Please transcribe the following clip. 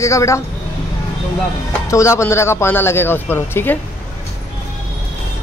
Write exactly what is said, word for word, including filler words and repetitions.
लगेगा बेटा? चौदह पंद्रह का पाना लगेगा उस पर, ठीक है।